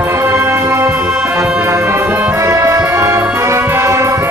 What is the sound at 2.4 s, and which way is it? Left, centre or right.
Brass instrument, right.